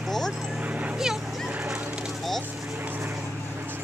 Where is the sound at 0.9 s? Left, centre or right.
Centre.